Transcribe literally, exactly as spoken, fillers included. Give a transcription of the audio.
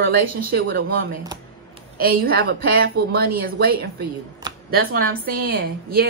Relationship with a woman and you have a path with money is waiting for you. That's what I'm saying. Yeah.